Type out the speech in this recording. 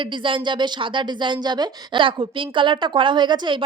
Design যাবে, সাদা design যাবে। দেখো পিঙ্ক কালারটা করা হয়ে গেছে। এবার।